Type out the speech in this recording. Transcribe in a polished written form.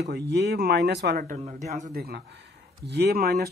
देखो ये माइनस वाला टर्मिनल ध्यान से देखना, ये माइनस।